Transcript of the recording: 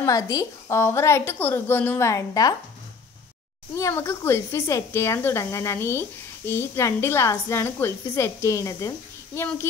മതി, ഓവറായിട്ട് കുറുകൊന്നും വേണ്ട. ഇനി നമുക്ക് കുൽഫി സെറ്റ് ചെയ്യാൻ തുടങ്ങാൻ. ഞാൻ ഈ രണ്ട് ഗ്ലാസ്സിലാണ് കുൽഫി സെറ്റ് ചെയ്യണത്. ഇനി നമുക്ക്